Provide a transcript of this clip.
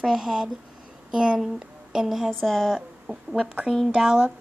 For a head, and it has a whipped cream dollop.